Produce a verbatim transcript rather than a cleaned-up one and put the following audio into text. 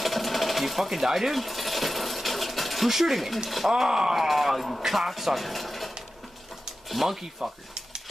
Can you fucking die, dude? Who's shooting me? Oh, you cocksucker. Monkey fucker.